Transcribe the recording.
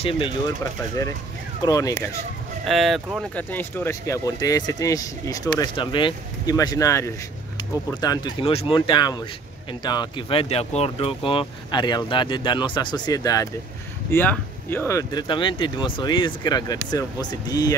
É melhor para fazer crônicas. Crônica tem histórias que acontecem, tem histórias também imaginárias, ou portanto que nós montamos, então que vai de acordo com a realidade da nossa sociedade. Yeah, eu diretamente de Mossurize quero agradecer o vosso dia.